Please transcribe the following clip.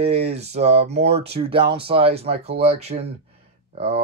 Is more to downsize my collection.